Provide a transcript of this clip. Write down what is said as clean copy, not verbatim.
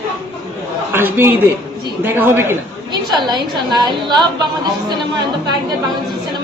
আসবে ঈদে, দেখা হবে কিনা? Inshallah, inshallah. I love Bangladeshi cinema and the fact that Bangladeshi cinema.